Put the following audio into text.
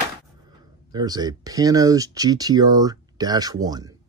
There's a Panoz GTR-1.